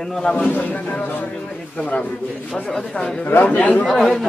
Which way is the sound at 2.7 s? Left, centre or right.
Centre.